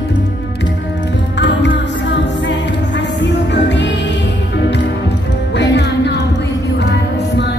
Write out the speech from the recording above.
I must confess, I still believe. When I'm not with you, I lose my.